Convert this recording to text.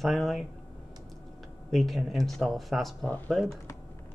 Finally, we can install fastplotlib.